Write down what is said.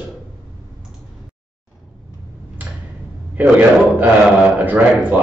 Here we go, a dragonfly.